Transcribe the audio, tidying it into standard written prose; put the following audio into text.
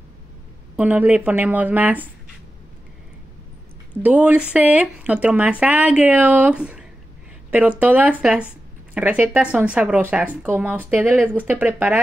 Unos le ponemos más dulce, otro más agrio, pero todas las recetas son sabrosas. Como a ustedes les guste preparar.